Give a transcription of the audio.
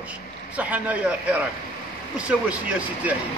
بصح انايا حراك المستوى السياسي تاعي.